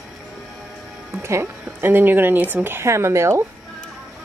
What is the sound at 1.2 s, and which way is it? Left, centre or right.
Speech, right.